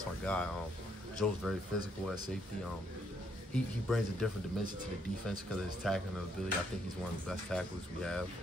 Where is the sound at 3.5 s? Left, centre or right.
Centre.